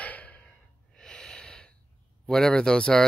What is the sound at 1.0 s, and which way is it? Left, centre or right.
Breathing, centre.